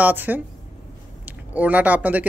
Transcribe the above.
আছে। ওড়নাটা আপনাদেরকে।